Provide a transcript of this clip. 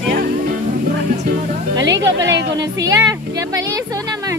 Maligo pala ko na siya. Diya paliso naman.